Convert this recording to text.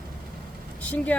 신기한.